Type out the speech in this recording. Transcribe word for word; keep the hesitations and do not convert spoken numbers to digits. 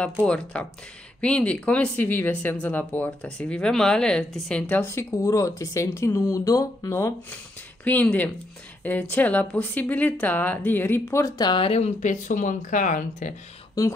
Porta. Quindi come si vive senza la porta? Si vive male, ti senti al sicuro, ti senti nudo, no? Quindi eh, c'è la possibilità di riportare un pezzo mancante, un